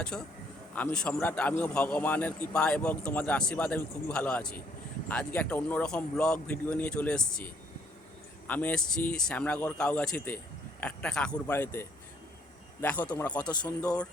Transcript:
আছো? আমি সম্রাট, আমিও ভগবানের কৃপা এবং তোমাদের আশীর্বাদ আমি খুবই ভালো আছি। আজকে একটা অন্যরকম ব্লগ ভিডিও নিয়ে চলে এসেছি। আমি এসেছি শ্যামনগর কাউগাছিতে একটা কাকুর বাড়িতে। দেখো তোমরা কত সুন্দর।